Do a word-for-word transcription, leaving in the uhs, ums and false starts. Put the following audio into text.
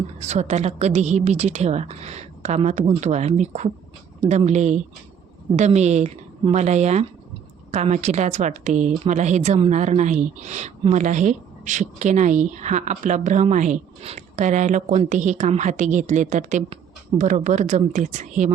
स्वतःला कधीही बिझी ठेवा, कामात गुंतवा. मी खूप दमले, दमेल, मला या कामाची लाज वाटते, मला हे जमणार नाही, मला हे शक्य नाही, हा आपला भ्रम आहे. करायला कोणतेही काम हाती घेतले तर ते बरोबर जमतेच हे.